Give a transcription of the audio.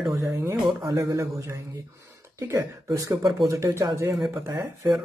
हो जाएंगे और अलग अलग हो जाएंगे, ठीक है। तो इसके ऊपर पॉजिटिव चार्ज है, हमें पता है। फिर।